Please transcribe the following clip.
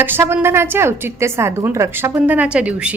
रक्षाबंधनाचे औचित्य साधून रक्षाबंधनाच्या दिवशी.